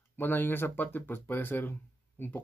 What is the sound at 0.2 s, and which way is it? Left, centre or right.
Speech, left.